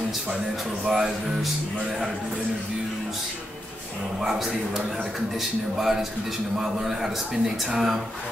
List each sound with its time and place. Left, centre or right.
0.8 s speech: centre
4.2 s speech: centre